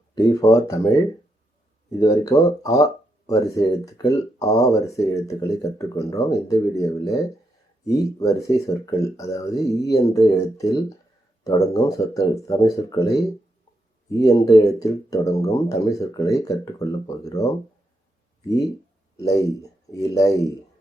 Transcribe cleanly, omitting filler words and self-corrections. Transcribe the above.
T for Tamil. இது வரைக்கும் அ வரிசை எழுத்துக்கள், ஆ வரிசை எழுத்துக்களை கற்றுக்கொண்டோம். இந்த வீடியோவில் இ வரிசை சொற்கள், அதாவது இ என்ற எழுத்தில் தொடங்கும் சொற்கள், தமிழ் சொற்களை, இ என்ற எழுத்தில் தொடங்கும் தமிழ் சொற்களை கற்றுக்கொள்ளப் போகிறோம். இ லை, இலை.